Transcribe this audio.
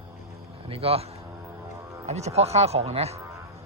อันนี้เฉพาะค่าของนะ